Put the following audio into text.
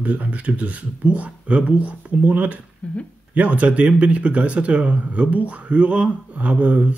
Ein bestimmtes Buch, Hörbuch pro Monat. Ja, und seitdem bin ich begeisterter Hörbuchhörer, habe